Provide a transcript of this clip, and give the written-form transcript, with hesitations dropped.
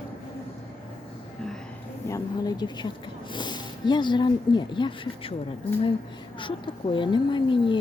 Янголи, дівчатка. Я зранку, ні, я ще вчора думаю, що таке, нема мені.